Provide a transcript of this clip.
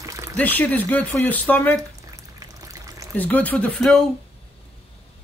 This shit is good for your stomach. It's good for the flu.